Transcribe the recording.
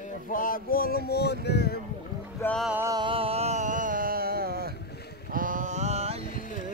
পাগল মনে বুঝা। আইলে।